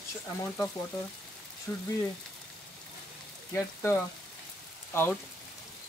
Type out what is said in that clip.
Amount of water should be get out.